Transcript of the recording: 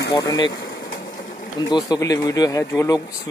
Important एक उन दोस्तों के लिए वीडियो है जो लोग।